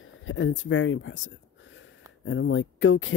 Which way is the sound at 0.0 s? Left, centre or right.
Left.